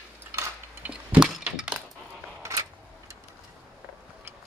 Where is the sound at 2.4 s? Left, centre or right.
Right.